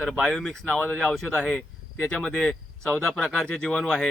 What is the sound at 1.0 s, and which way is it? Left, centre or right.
Speech, centre.